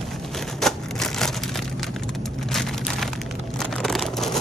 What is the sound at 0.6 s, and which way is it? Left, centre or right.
Typewriter, centre.